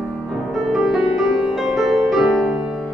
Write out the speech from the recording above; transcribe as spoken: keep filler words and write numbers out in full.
(no speech)